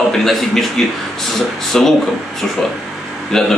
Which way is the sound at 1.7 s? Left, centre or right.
Centre.